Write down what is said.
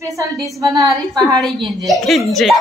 Special dish बना रही पहाड़ी गेंजे। गेंजे।